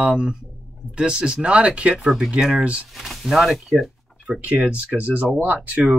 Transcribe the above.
This is not a kit for beginners, not a kit for kids, because there's a lot to